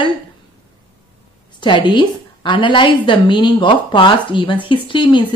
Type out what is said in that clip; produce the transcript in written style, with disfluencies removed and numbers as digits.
Studies analyze the meaning of past events. History means